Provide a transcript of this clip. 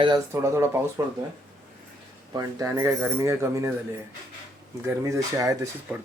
आज थोडा थोडा पाऊस पडतोय, पण त्याने काही गरमी काही कमी नाही झाली आहे. गरमी जशी आहे तशीच पडते.